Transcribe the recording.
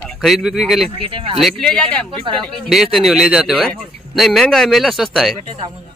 खरीद बिक्री के लिए? बेचते नहीं हो, ले जाते हो? नहीं, महंगा है मेला, सस्ता है?